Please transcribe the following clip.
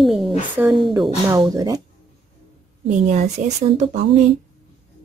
Mình sơn đủ màu rồi đấy. Mình sẽ sơn top bóng lên.